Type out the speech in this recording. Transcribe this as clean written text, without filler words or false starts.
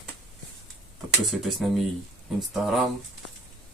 Підписуйтесь на мій інстаграм.